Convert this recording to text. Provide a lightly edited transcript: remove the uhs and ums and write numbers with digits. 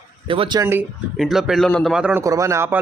ఇవ్వచ్చండి. ఇంట్లో పెళ్ళి ఉన్నంత మాత్రం కుర్బానీ ఆపాలి.